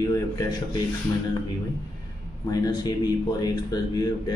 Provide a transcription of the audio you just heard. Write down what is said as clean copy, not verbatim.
F dash of x minus by minus a b power x plus b f.